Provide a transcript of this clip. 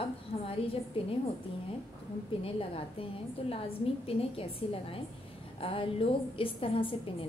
अब हमारी जब पिनें होती हैं, जब हम पिनें लगाते हैं तो लाजमी पिनें कैसी लगाएं। लोग इस तरह से पिनें।